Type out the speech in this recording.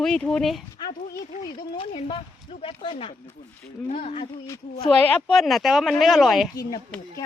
E2 นี่ R2E2 อยู่ตรงนู้นเห็นป่ะลูกแอปเปิลน่ะเออ R2E2 สวยแอปเปิลนะแต่ว่ามันไม่อร่อย กินน่ะปลูกแก้ว.